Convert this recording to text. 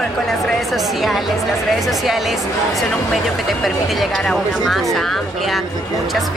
Con las redes sociales. Las redes sociales son un medio que te permite llegar a una masa amplia, muchas.